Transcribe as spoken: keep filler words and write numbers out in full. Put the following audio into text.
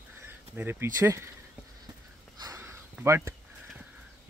मेरे पीछे, बट।